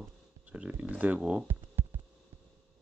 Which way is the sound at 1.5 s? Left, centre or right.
Right.